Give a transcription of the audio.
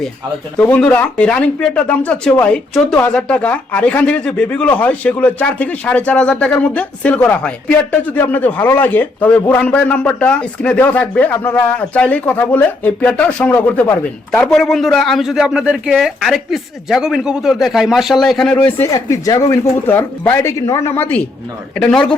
আলোচনা। তো বন্ধুরা, এই রানিং পেয়ারটার দাম চাচ্ছে ভাই 14,000 টাকা। আর এখান থেকে যে বেবিগুলো হয় সেগুলো 4 থেকে 4,500 টাকার মধ্যে সেল করা হয়। পেয়ারটা যদি আপনাদের ভালো লাগে তবে বুরহান ভাইয়ের নাম্বারটা স্ক্রিনে দেওয়া থাকবে, আপনারা চাইলেই কথা বলে এই পেয়ারটা সংগ্রহ করতে পারবেন। তারপরে বন্ধুরা, আমি যদি আপনাদেরকে আরেক পিস জ্যাকোবিন কবুতর দেখাই, মার্শাল্লাহ এখানে রয়েছে এক পিস জ্যাকোবিন কবুতর। ভাই, এটা কি নর না মাদি? নর। এটা নর।